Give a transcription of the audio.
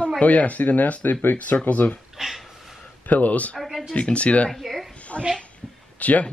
Oh yeah, see the nest? The big circles of pillows. You can see that. Right here all day? Yeah.